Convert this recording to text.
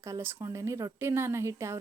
ಕಲಸ್ಕೊಂಡೇನಿ. ರೊಟ್ಟಿ ನಾನು ಹಿಟ್ಟು ಯಾವ.